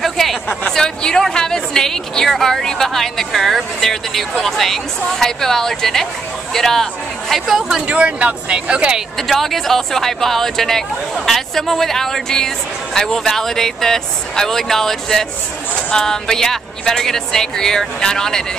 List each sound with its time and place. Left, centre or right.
0.0 s a sound: centre
0.7 s speech: centre
7.8 s speech: right
9.3 s speech: centre